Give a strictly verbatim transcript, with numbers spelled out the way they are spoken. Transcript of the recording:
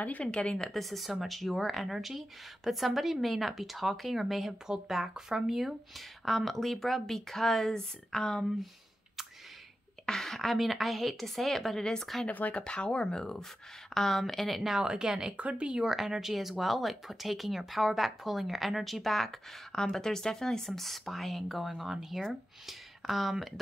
Not even getting that this is so much your energy, but somebody may not be talking or may have pulled back from you, um, Libra, because, um, I mean, I hate to say it, but it is kind of like a power move. Um, and it now, again, it could be your energy as well, like put, taking your power back, pulling your energy back. Um, but there's definitely some spying going on here. Um,